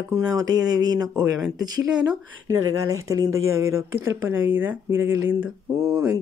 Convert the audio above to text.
Con una botella de vino, obviamente chileno, y le regala este lindo llavero. ¿Qué tal para Navidad? Mira qué lindo. Me